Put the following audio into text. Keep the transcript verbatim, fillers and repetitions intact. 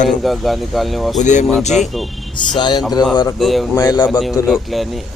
Gandhi colony వాసులు ఉదయం నుంచి మాట్లాడుతూ అమ్మ సాయంత్రం వరకు దయ ఉంటే మహిళా అన్నీ భక్తులు. ఉన్నట్లే అని.